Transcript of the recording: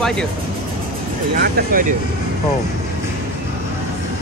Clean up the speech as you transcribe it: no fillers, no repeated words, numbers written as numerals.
Ada. Oh, yang atas tu ada. Oh.